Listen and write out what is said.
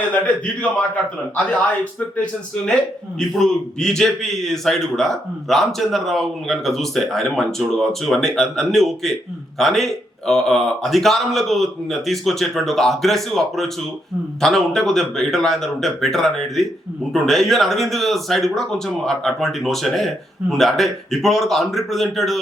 ఏంటంటే ధీటుగా మాట్లాడుతున్నాను. అది ఆ ఎక్స్పెక్టేషన్స్ నే ఇప్పుడు బీజేపీ సైడ్ కూడా రామచంద్రరావు కనుక చూస్తే ఆయన మంచోడు కావచ్చు, అన్ని ఓకే, కానీ అధికారంలోకి తీసుకొచ్చేటువంటి ఒక అగ్రెసివ్ అప్రోచ్ తన ఉంటే కొద్దిగా ఈటల రాజేందర్ ఉంటే బెటర్ అనేది ఉంటుండే. ఈవెన్ అరవింద్ సైడ్ కూడా కొంచెం అటువంటి నోషనే ఉండే. అంటే ఇప్పటి వరకు అన్రిప్రజెంటెడ్.